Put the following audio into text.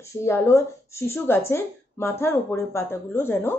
সেই আলো শিশু গাছের মাথার উপরে পাতাগুলো যেন।